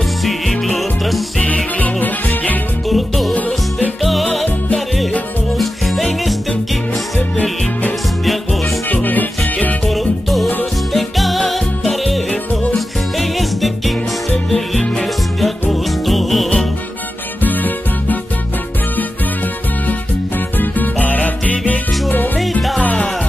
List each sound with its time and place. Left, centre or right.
0.2 s music: centre
1.8 s music: left
2.9 s music: centre
3.3 s music: left
4.0 s music: centre
8.8 s music: left
9.8 s music: centre
17.4 s music: left
19.9 s music: left